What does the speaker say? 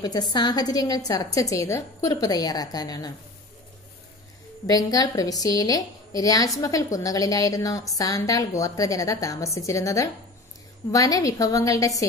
സാഹചര്യങ്ങൾ ചർച്ച ചെയ്ത് കുറിപ്പ് തയ്യാറാക്കാനാണ്. ബംഗാൾ പ്രവിശ്യയിലെ രാജ്മഹൽ കുന്നുകളിലായിരുന്നു സാന്താൾ ഗോത്രജനത താമസിച്ചിരുന്നത്. വനവിഭവങ്ങളുടെ